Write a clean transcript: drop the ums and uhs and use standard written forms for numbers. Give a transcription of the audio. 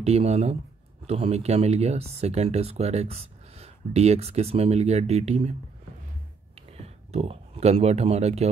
T माना तो हमें क्या मिल गया, secant square x dx किस में मिल गया, dt में। तो कन्वर्ट हमारा क्या।